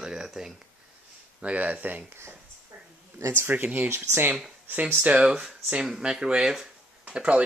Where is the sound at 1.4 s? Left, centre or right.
Right.